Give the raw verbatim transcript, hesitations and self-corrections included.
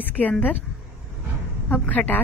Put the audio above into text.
इसके अंदर अब खटास।